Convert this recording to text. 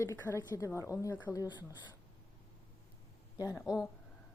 Bir kara kedi var, onu yakalıyorsunuz. Yani o.